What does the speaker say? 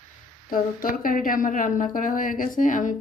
তো তরকারিটা আমার রান্না করা হয়ে গেছে। আমি